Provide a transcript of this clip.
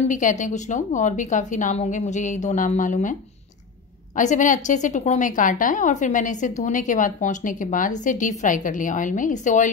भी कहते हैं कुछ लोग, और भी काफ़ी नाम होंगे, मुझे यही दो नाम मालूम है। और इसे मैंने अच्छे से टुकड़ों में काटा है और फिर मैंने इसे धोने के बाद, पहुंचने के बाद इसे डीप फ्राई कर लिया ऑयल में। इससे ऑयल।